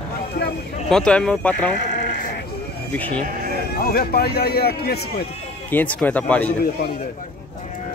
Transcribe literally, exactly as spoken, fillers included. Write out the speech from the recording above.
Quanto é, meu patrão? A bichinha. A ovelha parida aí é quinhentos e cinquenta. quinhentos e cinquenta a parida. A parida.